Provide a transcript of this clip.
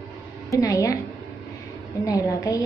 Bên này á, bên này là cái.